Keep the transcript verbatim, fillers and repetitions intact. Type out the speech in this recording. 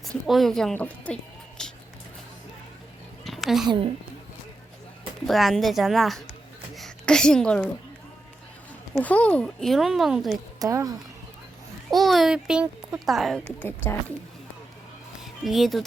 어, 여기 안 가봤다. 에헴. 뭐야, 안 되잖아. 끄신 걸로. 오호, 이런 방도 있다. 오, 여기 삥꾸다. 여기 내 자리. 위에도.